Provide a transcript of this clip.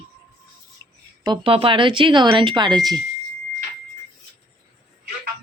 पप्पा पाडोची, गौरांश पाडोची.